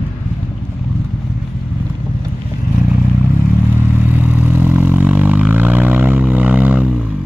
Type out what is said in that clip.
(no speech)